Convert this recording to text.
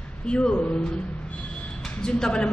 यो जुन तपाईँलाई।